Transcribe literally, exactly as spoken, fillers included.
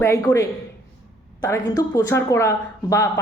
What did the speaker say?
ব্যয় করে তারা কিন্তু প্রচার করা বা।